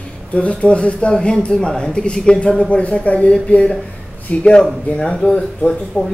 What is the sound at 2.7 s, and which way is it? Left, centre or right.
Speech, left.